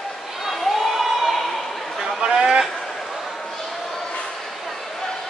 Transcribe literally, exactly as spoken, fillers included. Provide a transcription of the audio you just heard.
頑張れ。